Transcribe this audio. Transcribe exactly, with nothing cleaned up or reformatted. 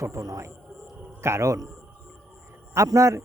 ছোট নয়, কারণ আপনার।